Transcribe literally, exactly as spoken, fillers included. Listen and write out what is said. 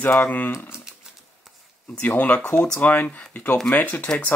Sagen, sie hauen da Codes rein. Ich glaube, Match Attax.